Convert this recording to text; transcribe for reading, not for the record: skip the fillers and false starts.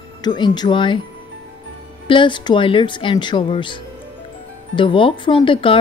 to enjoy, plus toilets and showers. The walk from the car